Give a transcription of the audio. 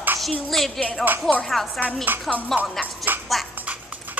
She lived in a whorehouse, I mean, come on, that's just whack.